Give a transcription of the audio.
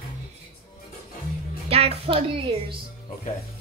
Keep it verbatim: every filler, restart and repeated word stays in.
Dad, plug your ears. Okay.